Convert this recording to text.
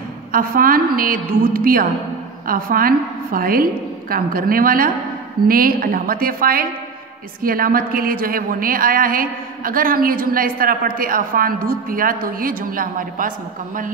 अफ़ान ने दूध पिया। अफ़ान फ़ाइल काम करने वाला, ने अलामत फ़ाइल, इसकी अलामत के लिए जो है वो ने आया है। अगर हम ये जुमला इस तरह पढ़ते अफ़ान दूध पिया तो ये जुमला हमारे पास मुकम्मल।